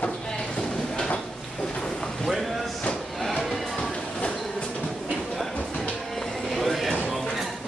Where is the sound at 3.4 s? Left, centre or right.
Centre.